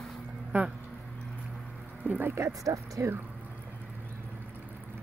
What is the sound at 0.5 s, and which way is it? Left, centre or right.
Speech, right.